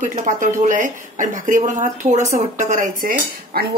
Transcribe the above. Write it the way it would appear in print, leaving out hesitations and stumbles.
पिठलं पातळ ठेवलंय आणि भाकरी बनवताना थोडंसं घट्ट करायचंय आणि.